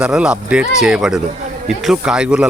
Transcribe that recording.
ధరలు అప్డేట్ చేయబడును. ఇట్లు కాయగూరల.